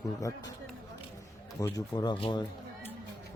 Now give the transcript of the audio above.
ঘাট অজু পড়া হয়।